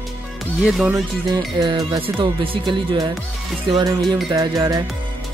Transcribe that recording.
ये दोनों चीज़ें वैसे तो बेसिकली जो है इसके बारे में ये बताया जा रहा है।